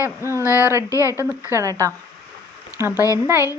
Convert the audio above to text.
Ready ആയിട്ട് നിൽക്കുകയാണ് കേട്ടോ. അപ്പോൾ എന്തായാലും.